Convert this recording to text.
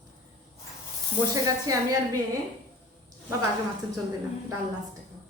বসে গেছি আমি আর মেয়ে। বাবা আগে মাছের ঝোল দিলাম, ডাল লাস্টে।